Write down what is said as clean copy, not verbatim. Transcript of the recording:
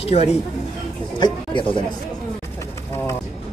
き割り。はい、ありがとうございます。